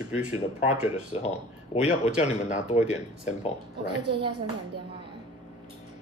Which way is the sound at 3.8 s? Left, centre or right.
Centre.